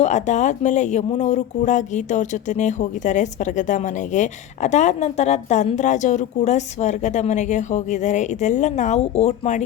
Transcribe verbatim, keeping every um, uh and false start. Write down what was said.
ಅದಾದಮೇಲೆ ಯಮುನವರು ಕೂಡ ಗೀತಾ ಅವ್ರ ಜೊತೆನೇ ಹೋಗಿದ್ದಾರೆ ಸ್ವರ್ಗದ ಮನೆಗೆ. ಅದಾದ ನಂತರ ಧನ್ರಾಜ್ ಅವರು ಕೂಡ ಸ್ವರ್ಗದ ಮನೆಗೆ ಹೋಗಿದ್ದಾರೆ. ಇದೆಲ್ಲ ನಾವು ವೋಟ್ ಮಾಡಿ.